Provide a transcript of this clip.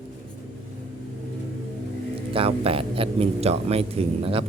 98 แอดมินเจาะไม่ถึงนะครับ